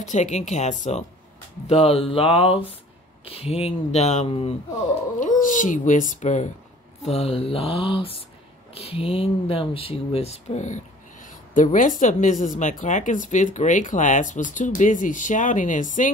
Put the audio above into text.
Breathtaking castle. The Lost Kingdom, she whispered. The Lost Kingdom, she whispered. The rest of Mrs. McCracken's fifth grade class was too busy shouting and singing.